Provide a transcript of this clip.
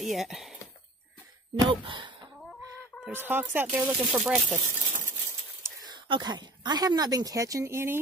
Yet. Nope. There's hawks out there looking for breakfast. Okay, I have not been catching any.